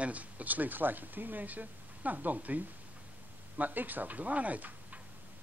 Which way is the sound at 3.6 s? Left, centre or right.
Right.